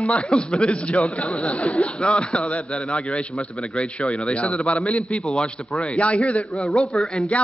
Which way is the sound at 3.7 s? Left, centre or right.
Left.